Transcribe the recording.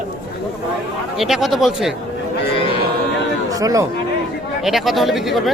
এটা কত বলছে? 16। এটা কত হলে বিক্রি করবেন?